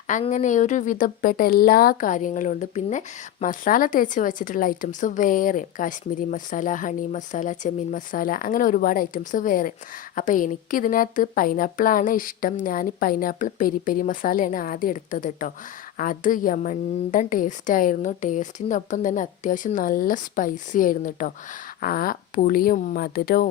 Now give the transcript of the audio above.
അങ്ങനെ ഒരു വിധപ്പെട്ട എല്ലാ കാര്യങ്ങളും ഉണ്ട്. പിന്നെ മസാല തേച്ച് വെച്ചിട്ടുള്ള ഐറ്റംസ് വേറെ, കാശ്മീരി മസാല, ഹണി മസാല, ചെമ്മീൻ മസാല, അങ്ങനെ ഒരുപാട് ഐറ്റംസ് വേറെ. അപ്പോൾ എനിക്കിതിനകത്ത് പൈനാപ്പിളാണ് ഇഷ്ടം. ഞാൻ pineapple peri peri മസാലയാണ് ആദ്യം എടുത്തത് കേട്ടോ. അത് യമണ്ടൻ ടേസ്റ്റായിരുന്നു. ടേസ്റ്റിന്റെ ഒപ്പം തന്നെ അത്യാവശ്യം നല്ല സ്പൈസി ആയിരുന്നു കേട്ടോ. ആ പുളിയും മധുരവും.